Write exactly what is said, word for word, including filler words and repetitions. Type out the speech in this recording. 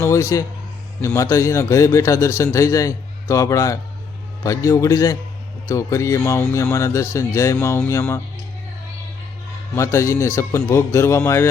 હોય છે ને માતાજીના ઘરે બેઠા દર્શન થઈ જાય તો આપણા ભાગ્ય ઉઘડી જાય. તો કરીએ મા ઉમિયામાના દર્શન. જય મા ઉમિયામાં. માતાજીને છપ્પન ભોગ ધરવામાં આવ્યા.